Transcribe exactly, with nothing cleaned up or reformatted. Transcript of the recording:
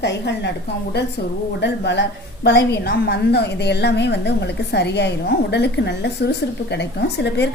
கைகள் நடுக்கம், உடல் சோர்வு, உடல் பல பலவீனம், மந்தம், இது எல்லாமே வந்து உங்களுக்கு சரியாயிரும். உடலுக்கு நல்ல சுறுசுறுப்பு கிடைக்கும். சில பேருக்கு.